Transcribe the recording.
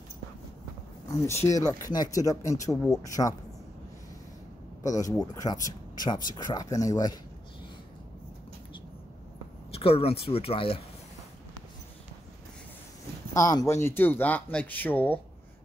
And it's here, look, connected up into a water trap. But those water traps are crap anyway. It's got to run through a dryer. And when you do that, make sure